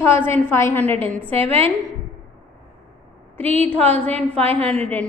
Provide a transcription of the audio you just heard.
3507, 3500.